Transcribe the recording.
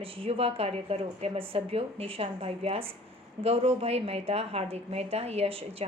યુવા કાર્યકરો તેમજ સભ્યો નિશાંતભાઈ વ્યાસ, ગૌરવભાઈ મહેતા, હાર્દિક મહેતા, યશ.